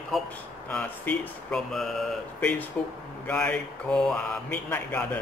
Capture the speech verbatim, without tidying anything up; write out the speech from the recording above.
Hops uh, seeds from a Facebook guy called uh, Midnight Garden.